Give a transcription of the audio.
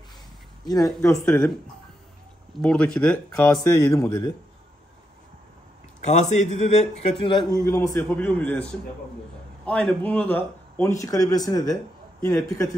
Yine gösterelim. Buradaki de KS7 modeli. KS7'de de Picatinny rail uygulaması yapabiliyor muyuz Enes'ciğim? Yapabiliyoruz abi. Aynı bunu da 12 kalibresine de yine Picatinny.